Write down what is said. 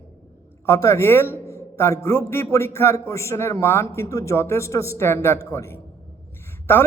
অর্থাৎ রেল তার group D পরীক্ষার কোশ্চেনের মান কিন্তু যথেষ্ট স্ট্যান্ডার্ড করে। তাহলে।